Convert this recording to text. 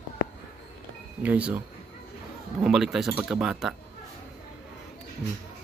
Guys, oh. Bumabalik tayo sa pagkabata.